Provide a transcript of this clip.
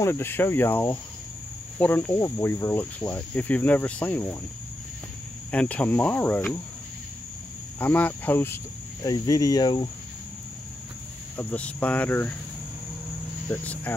Wanted to show y'all what an orbweaver looks like if you've never seen one. And tomorrow I might post a video of the spider that's out.